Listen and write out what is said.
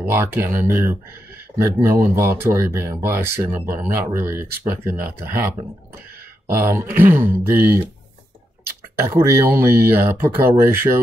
Lock in a new McMillan volatility band buy signal, but I'm not really expecting that to happen. The equity-only put call ratio.